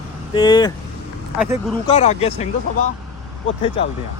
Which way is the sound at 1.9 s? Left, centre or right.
Centre.